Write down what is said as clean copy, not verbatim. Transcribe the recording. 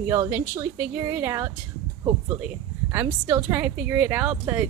You'll eventually figure it out, hopefully. I'm still trying to figure it out, but